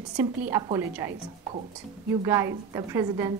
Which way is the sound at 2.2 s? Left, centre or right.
Centre.